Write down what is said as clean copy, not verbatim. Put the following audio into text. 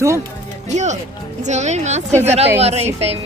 Tu? Io, secondo me maschio, Cosa però vorrei femmina.